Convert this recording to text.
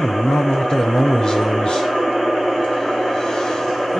I don't know what that noise is.